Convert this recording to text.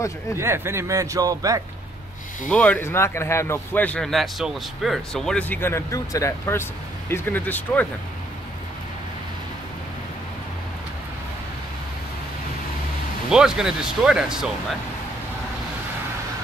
Yeah, if any man draw back, the Lord is not going to have no pleasure in that soul or spirit. So what is he going to do to that person? He's going to destroy them. The Lord's going to destroy that soul, man.